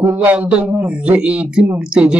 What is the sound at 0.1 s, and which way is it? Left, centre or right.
A man's voice, right.